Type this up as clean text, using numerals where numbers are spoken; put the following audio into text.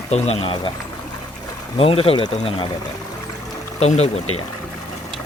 35ဘတ်ငုံတစ်ထုပ်လည်း35ဘတ်ပဲ။3ထုပ်ကို100။